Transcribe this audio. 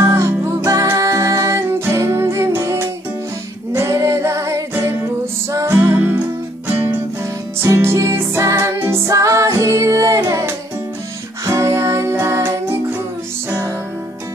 Ah bu ben kendimi nerelerde bulsam, çekilsem sahillere, hayaller mi kursam?